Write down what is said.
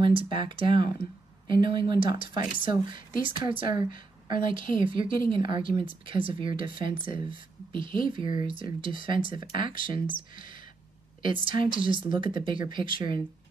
When to back down and knowing when not to fight. So these cards are like, hey, if you're getting in arguments because of your defensive behaviors or defensive actions, it's time to just look at the bigger picture and